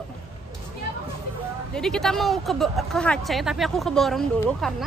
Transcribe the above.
Jadi kita mau ke HC, tapi aku ke Borong dulu karena